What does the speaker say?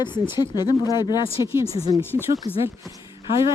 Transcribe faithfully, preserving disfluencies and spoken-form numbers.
Hepsini çekmedim. Burayı biraz çekeyim sizin için. Çok güzel hayvan.